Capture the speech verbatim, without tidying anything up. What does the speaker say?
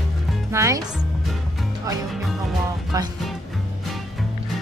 Nice? Ayaw niyang hawakan.